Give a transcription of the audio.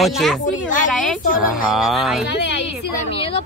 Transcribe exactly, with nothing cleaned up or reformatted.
Noche. Sí me hubiera hecho. Ajá. Ahí, ahí sí da miedo.